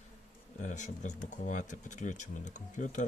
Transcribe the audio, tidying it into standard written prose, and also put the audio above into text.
Щоб розблокувати, підключимо до комп'ютера.